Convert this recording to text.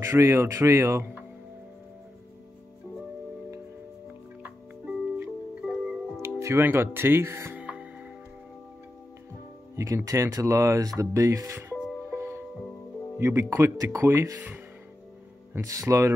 Trio, trio. If you ain't got teeth, you can tantalise the beef. You'll be quick to queef and slow to